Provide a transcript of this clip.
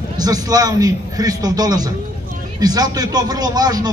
Za slavni Hristov dolazak. I zato je to vrlo važno.